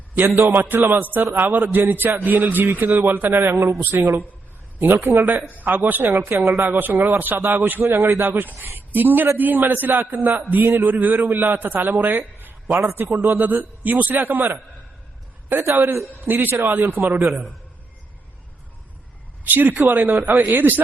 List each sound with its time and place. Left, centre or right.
0.2 s a man's voice: right
3.3 s a man's voice: right
5.6 s a man's voice: right
6.1 s a man's voice: right
19.5 s a man's voice: right